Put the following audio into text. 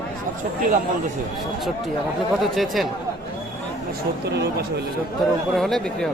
67 দাম বলতেছে। 67। আর আপনি কত চেয়েছেন? 70-এর পাশে হলে। 70 উপরে হলে বিক্রি হবে।